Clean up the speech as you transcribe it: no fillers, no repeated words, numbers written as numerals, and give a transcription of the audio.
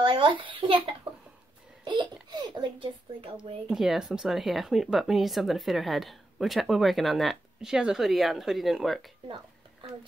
I want to get like just like a wig. Yeah, some sort of hair. But we need something to fit her head. We're working on that. She has a hoodie on. The hoodie didn't work. No.